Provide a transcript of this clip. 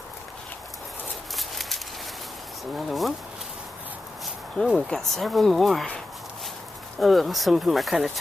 There's another one. Oh, we've got several more. Oh, some of them are kind of